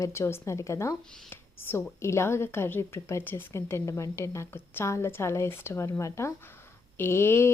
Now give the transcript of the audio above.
మీరు చూస్తున్నారు కదా. సో ఇలాగ కర్రీ ప్రిపేర్ చేసుకుని తినడం అంటే నాకు చాలా చాలా ఇష్టం అనమాట. ఏ